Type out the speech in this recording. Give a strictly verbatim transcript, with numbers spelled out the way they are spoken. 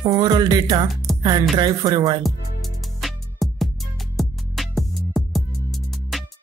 overall data and drive for a while.